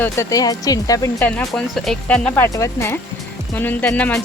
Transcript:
होतं ते ह्या चिंटा पिंटांना कोण एकट्यांना पाठवत नाही, म्हणून त्यांना माझी.